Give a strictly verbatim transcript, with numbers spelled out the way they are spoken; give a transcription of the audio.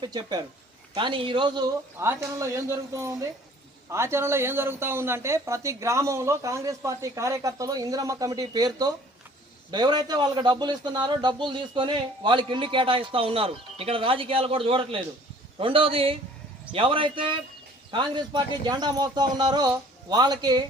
చెప్పారు. కానీ ఈరోజు ఆచరణలో ఏం జరుగుతూ ఉంది? ఆచరణలో ఏం జరుగుతూ ఉందంటే, ప్రతి గ్రామంలో కాంగ్రెస్ పార్టీ కార్యకర్తలు ఇందిరమ్మ కమిటీ పేరుతో ఎవరైతే వాళ్ళకి డబ్బులు ఇస్తున్నారో డబ్బులు తీసుకొని వాళ్ళకి ఇల్లు కేటాయిస్తూ ఉన్నారు. ఇక్కడ రాజకీయాలు కూడా చూడట్లేదు. రెండోది, ఎవరైతే కాంగ్రెస్ పార్టీ జెండా మోస్తూ ఉన్నారో వాళ్ళకి.